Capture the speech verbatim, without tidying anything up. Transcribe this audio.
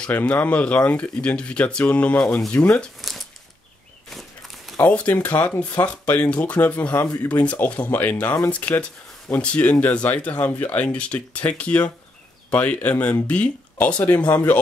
Schreiben Name, Rang, Identifikationsnummer und Unit. Auf dem Kartenfach bei den Druckknöpfen haben wir übrigens auch nochmal ein Namensklett und hier in der Seite haben wir eingestickt Tech hier bei M M B. Außerdem haben wir